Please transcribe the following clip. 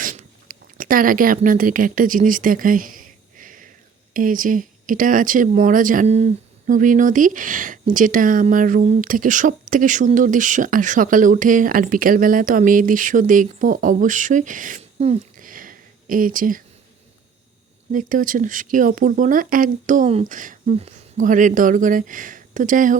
তার আগে আপনাদেরকে একটা জিনিস দেখাই। এই যে এটা আছে মরা জাহ্নবী নদী, যেটা আমার রুম থেকে সব থেকে সুন্দর দৃশ্য। আর সকালে উঠে আর বিকালবেলা তো আমি এই দৃশ্য দেখব অবশ্যই। এই যে দেখতে পাচ্ছেন কি অপূর্ব না, একদম ঘরের দোরগোড়ায়। তো যাই হোক।